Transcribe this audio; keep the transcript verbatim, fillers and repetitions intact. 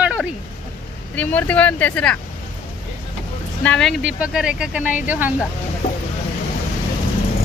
ನೋಡೋರಿ, ತ್ರಿಮೂರ್ತಿಗಳು ಅಂತ ಹೆಸರ. ನಾವ್ ಹೆಂಗ್ ದೀಪಕ ರೇಖಕನ ಇದ್ದೇವು ಹಂಗ.